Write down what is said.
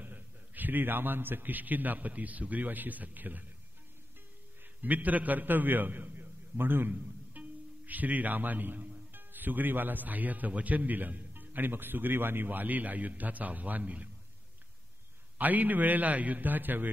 श्रीरामांचं किष्किंधापती सुग्रीवाशी सख्य झालं. मित्र कर्तव्य म्हणून श्रीरामानी सुग्रीवाला साह्याचं वचन दिलं आणि मग सुग्रीवानी वालीला युद्धाचं आव्हान दिलं. ऐन वेळेला युद्धाच्या वेळी.